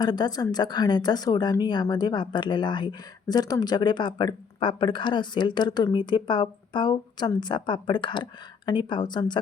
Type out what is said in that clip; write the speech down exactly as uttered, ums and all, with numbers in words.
अर्धा चमचा खाण्याचा सोडा मी यामध्ये वापरलेला आहे. जर तुमच्याकडे पापड पापडखार असेल तर तुम्ही ते पाव पाव चमचा पापडखार आणि पाव चमचा.